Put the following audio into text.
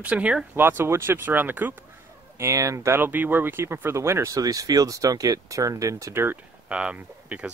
In here, lots of wood chips around the coop, and that'll be where we keep them for the winter so these fields don't get turned into dirt because